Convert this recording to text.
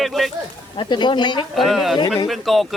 เล็ก เอาแต่ต้นเล็ก เป็นกอ